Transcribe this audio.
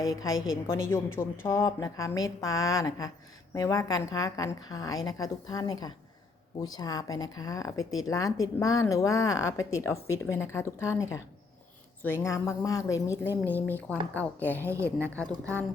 ใครเห็นก็นิยมชมชอบนะคะ เมตตานะคะ ไม่ว่าการค้าการขายนะคะ ทุกท่านเลยค่ะ บูชาไปนะคะ เอาไปติดร้านติดบ้านหรือว่าเอาไปติดออฟฟิศไว้นะคะ ทุกท่านเลยค่ะ สวยงามมากๆเลยมีดเล่มนี้มีความเก่าแก่ให้เห็นนะคะ ทุกท่าน